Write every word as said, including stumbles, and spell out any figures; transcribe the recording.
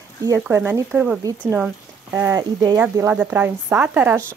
Iako je meni prvobitno e, ideja bila da pravim sataraš.